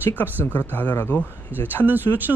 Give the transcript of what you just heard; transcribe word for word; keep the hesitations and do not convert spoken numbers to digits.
집값은 그렇다 하더라도 이제 찾는 수요층.